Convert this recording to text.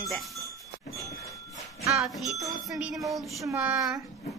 Afiyet olsun benim oğluşuma.